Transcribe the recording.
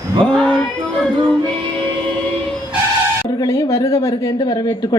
வாழ்த்துதுமே. அவர்களையும் வருக வருக என்று வரவேற்றுக்.